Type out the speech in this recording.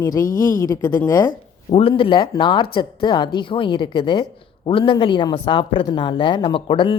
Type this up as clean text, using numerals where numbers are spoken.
நிறைய இருக்குதுங்க. உளுந்தில் நார்ச்சத்து அதிகம் இருக்குது. உளுந்தங்களி நம்ம சாப்பிட்றதுனால நம்ம குடலில்.